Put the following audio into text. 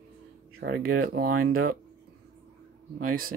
Try to get it lined up nice.